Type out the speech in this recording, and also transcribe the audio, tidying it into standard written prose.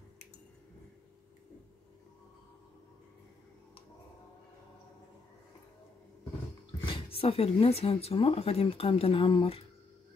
صافي البنات، ها نتوما غادي نبقى نبدا نعمر.